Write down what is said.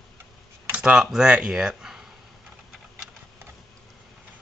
Stop that yet.